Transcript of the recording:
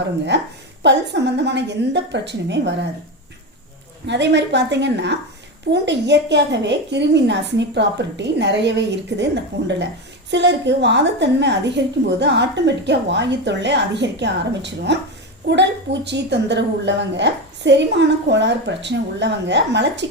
பாருங்க, பல் சம்பந்தமான எந்த பிரச்சனையுமே வராது. அதே மாதிரி பார்த்தீங்கன்னா பூண்டு இயற்கையாகவே கிருமி நாசினி ப்ராப்பர்ட்டி நிறையவே இருக்குது இந்த பூண்டில். சிலருக்கு வாதத்தன்மை அதிகரிக்கும் போது ஆட்டோமேட்டிக்காக வாயு தொல்லை அதிகரிக்க ஆரம்பிச்சிடும். குடல் பூச்சி தொந்தரவு உள்ளவங்க, செரிமான கோளாறு பிரச்சனை உள்ளவங்க, மலச்சி.